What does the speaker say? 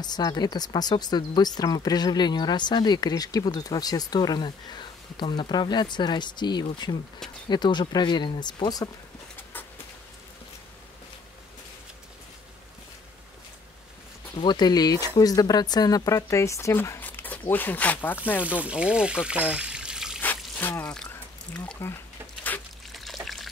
Рассады. Это способствует быстрому приживлению рассады, и корешки будут во все стороны потом направляться, расти. И, в общем, это уже проверенный способ. Вот и леечку из Доброцена протестим. Очень компактная и удобная. О, какая! Так, ну-ка.